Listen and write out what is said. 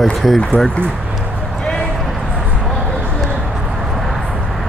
By Cade Gregory.